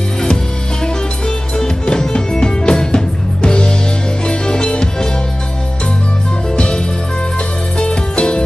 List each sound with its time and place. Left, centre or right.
1.6 s music: left
6.5 s music: left
7.8 s music: left